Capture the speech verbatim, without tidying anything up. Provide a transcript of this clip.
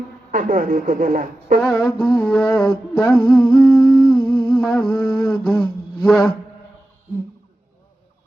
আটোয়ারী উপজেলা। راضية مرضية।